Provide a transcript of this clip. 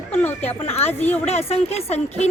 पण नव्हत्या, पण आज एवढ्या असंख्य संख्येने.